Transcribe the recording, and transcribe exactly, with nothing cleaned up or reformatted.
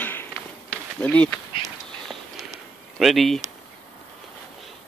Ready? Ready?